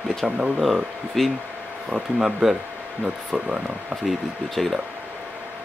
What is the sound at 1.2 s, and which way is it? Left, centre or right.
Speech, centre.